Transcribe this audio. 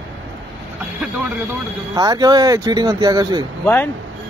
2 minute, 2 minute. हार के cheating होती है आकाश। 1।